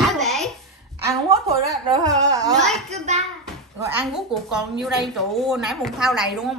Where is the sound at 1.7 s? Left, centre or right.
Centre.